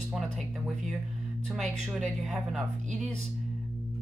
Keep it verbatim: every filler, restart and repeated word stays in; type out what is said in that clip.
Just wanna take them with you to make sure that you have enough. It is.